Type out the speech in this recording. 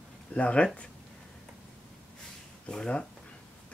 L'arête. Voilà.